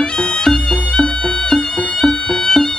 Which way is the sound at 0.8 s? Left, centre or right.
Left.